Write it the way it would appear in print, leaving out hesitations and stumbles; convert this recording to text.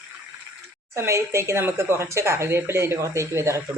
സമയത്തേക്ക് നമുക്ക് കുറച്ച് കറിവേപ്പില ഇതിന്റെ പുറത്തേക്ക് വിതറി കൊടുക്കാം.